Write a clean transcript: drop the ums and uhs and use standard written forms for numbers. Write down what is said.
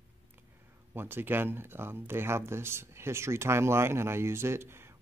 Once again, they have this history timeline and I use it.